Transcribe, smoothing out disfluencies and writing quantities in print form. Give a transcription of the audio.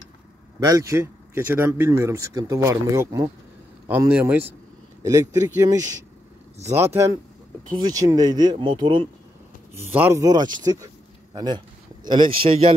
Belki keçeden bilmiyorum sıkıntı var mı yok mu anlayamayız. Elektrik yemiş. Zaten tuz içindeydi. Motorun zar zor açtık. Hani ele şey gel.